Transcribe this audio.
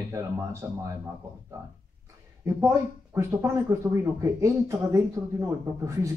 Suunnitelmaansa maailmaa kohtaan. E poi questo pane e questo vino che entra dentro di noi proprio fisicamente.